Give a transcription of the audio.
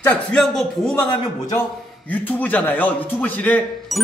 자, 중요한 거 보호망 하면 뭐죠? 유튜브잖아요. 유튜브 씨를.